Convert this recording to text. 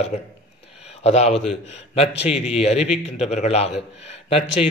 அதாவது நற்செய்தியை அறிவிக்கின்றவர்களாக, நற்செய்தி.